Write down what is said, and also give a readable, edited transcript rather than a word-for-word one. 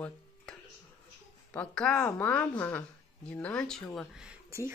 Пока мама не начала тихо.